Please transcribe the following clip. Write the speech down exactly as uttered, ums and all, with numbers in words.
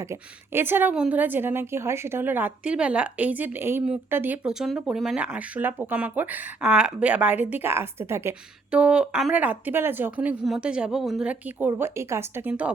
থাকে। এছাড়াও বন্ধুরা যেটা নাকি হয় সেটা হলো রাত্রির বেলা এই যে এই মুখটা দিয়ে প্রচণ্ড পরিমাণে আরশোলা পোকামাকড় বাইরের দিকে আসতে থাকে। তো আমরা রাত্রিবেলা যখনই ঘুমোতে যাব বন্ধুরা কী করব, এই কাজটা কিন্তু।